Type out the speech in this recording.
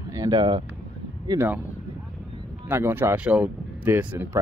And, you know, not gonna try to show this in